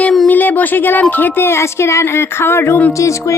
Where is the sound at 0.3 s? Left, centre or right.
Left.